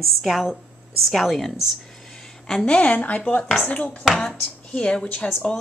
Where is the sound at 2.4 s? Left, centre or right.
Centre.